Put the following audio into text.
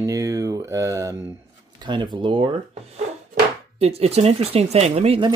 New kind of lore. It's an interesting thing. Let me.